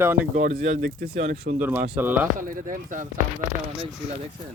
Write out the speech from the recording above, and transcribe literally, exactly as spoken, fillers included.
অনেক গর্জিয়াস দেখতেছি, অনেক সুন্দর মাশাআল্লাহ। এটা দেখেন, চামড়াটা অনেক ঢিলা দেখছেন।